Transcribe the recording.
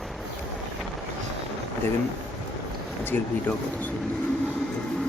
দেখেন আজকের ভিডিও কত সুন্দর।